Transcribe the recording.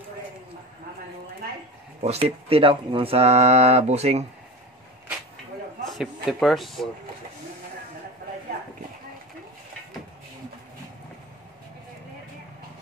For safety daw ingon sa busing. Safety first. Okay.